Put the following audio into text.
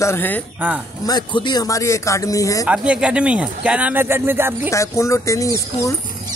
Sir हैं। हाँ। मैं खुद ही, हमारी एकेडमी है। आपकी एकेडमी है, क्या नाम है एकेडमी का आपकी? Taekwondo training school.